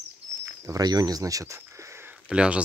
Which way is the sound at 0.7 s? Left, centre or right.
Right.